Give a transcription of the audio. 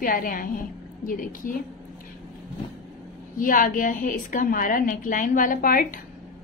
प्यारे आए हैं। ये देखिए, ये आ गया है इसका हमारा नेकलाइन वाला पार्ट।